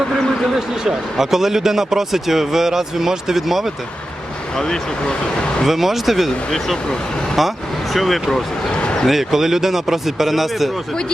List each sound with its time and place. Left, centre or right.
0.5 s speech: centre
4.5 s speech: centre
5.6 s speech: centre
7.9 s speech: centre
8.8 s a sound: left
9.0 s speech: centre